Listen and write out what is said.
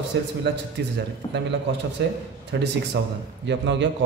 Sales मिला 36,000। कितना मिला cost of sale? 36,000। ये अपना हो गया।